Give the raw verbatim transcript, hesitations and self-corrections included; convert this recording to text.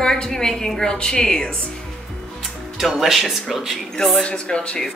We're going to be making grilled cheese. Delicious grilled cheese. Delicious grilled cheese.